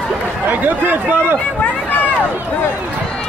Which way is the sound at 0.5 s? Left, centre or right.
Right.